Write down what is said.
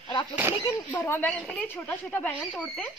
और आप लोग लेकिन भरवा बैंगन के लिए छोटा छोटा बैंगन तोड़ते हैं।